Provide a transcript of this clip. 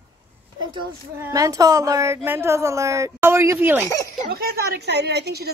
Mental alert, mental alert. How are you feeling? Ruqayya's not excited. I think she